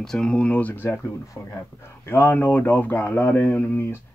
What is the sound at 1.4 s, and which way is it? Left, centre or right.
Speech, left.